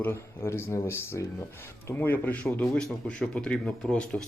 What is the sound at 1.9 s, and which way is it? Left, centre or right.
Speech, left.